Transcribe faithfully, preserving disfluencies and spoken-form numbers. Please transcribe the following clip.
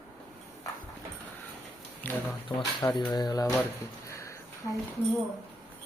দেখো, তোমার শাড়ি হয়ে গেল, আবার কি? শাড়ি খুলবো।